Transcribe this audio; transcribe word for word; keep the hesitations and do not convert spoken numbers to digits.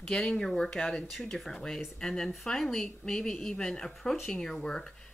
getting your work out in two different ways, and then finally maybe even approaching your work.